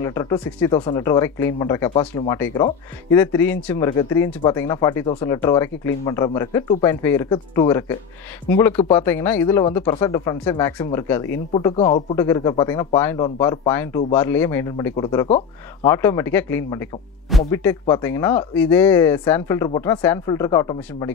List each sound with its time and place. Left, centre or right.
0.0 s speech: centre